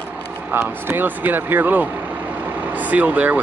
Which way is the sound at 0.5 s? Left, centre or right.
Right.